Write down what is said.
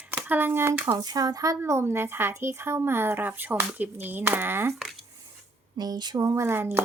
พลังงานของชาวธาตุลมนะคะที่เข้ามารับชมคลิปนี้นะ ในช่วงเวลานี้